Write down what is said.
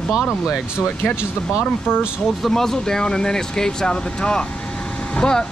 Bottom leg, so it catches the bottom first, holds the muzzle down, and then escapes out of the top. But